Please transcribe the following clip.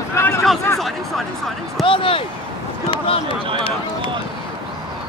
Inside, inside, inside, inside. Ronnie! Ronnie!